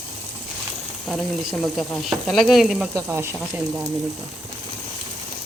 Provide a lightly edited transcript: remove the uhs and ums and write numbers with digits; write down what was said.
Parang hindi siya magkakasya. Talagang hindi magkakasya kasi ang dami nito.